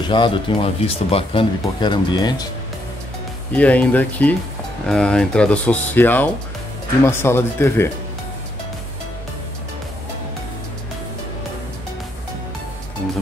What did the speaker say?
Tem uma vista bacana de qualquer ambiente. E ainda aqui a entrada social e uma sala de TV. Vamos